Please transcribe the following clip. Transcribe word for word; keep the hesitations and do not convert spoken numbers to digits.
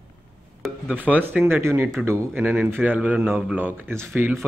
The first thing that you need to do in an inferior alveolar nerve block is feel for